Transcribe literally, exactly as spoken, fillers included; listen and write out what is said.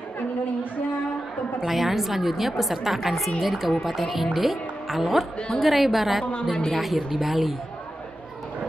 Indonesia. Pelayanan selanjutnya peserta akan singgah di Kabupaten Ende, Alor, Manggarai Barat, dan berakhir di Bali.